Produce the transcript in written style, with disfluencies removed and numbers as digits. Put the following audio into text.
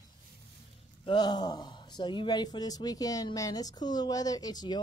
Oh, so you ready for this weekend? Man, this cooler weather, it's your